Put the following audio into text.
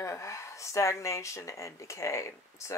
Stagnation and decay.